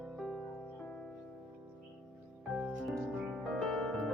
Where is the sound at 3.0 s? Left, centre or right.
Centre.